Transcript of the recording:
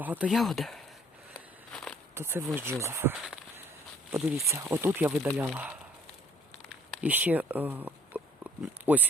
Багато ягоди, то це Войс Джозеф. Подивіться, отут я видаляла. І ще ось.